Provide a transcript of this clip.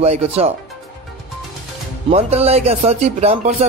भएको छ। मन्त्रालयका सचिव रामप्रसाद।